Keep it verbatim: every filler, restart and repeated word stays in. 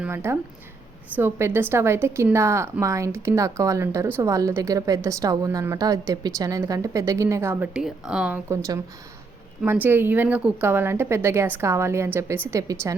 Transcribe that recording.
అనమాట. సో పెద్ద స్టవ్ అయితే కింద మా ఇంటి కింద అక్క వాళ్ళు ఉంటారు. సో వాళ్ళ దగ్గర పెద్ద స్టవ్ ఉందనమాట, అది తెప్పించాను. ఎందుకంటే పెద్ద గిన్నె కాబట్టి కొంచెం మంచిగా ఈవెన్గా కుక్ కావాలంటే పెద్ద గ్యాస్ కావాలి అని చెప్పేసి తెప్పించాను.